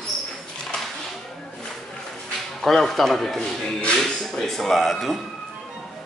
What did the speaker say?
Qual é o que está na vitrine? Tem esse para esse lado.